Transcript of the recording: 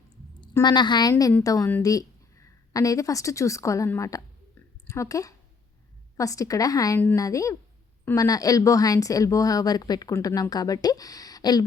మన హ్యాండ్ ఎంత ఉంది అనేది ఫస్ట్ చూసుకోవాలన్నమాట. ఓకే, ఫస్ట్ ఇక్కడ హ్యాండ్ ఉన్నది మన elbow hands elbow వరకు పెట్టుకుంటున్నాం కాబట్టి ఎల్బో.